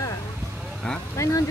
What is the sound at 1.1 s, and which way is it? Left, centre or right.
Speech, left.